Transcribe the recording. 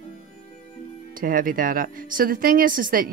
To heavy that up. So the thing is that